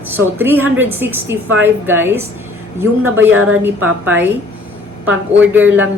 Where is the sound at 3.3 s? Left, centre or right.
Right.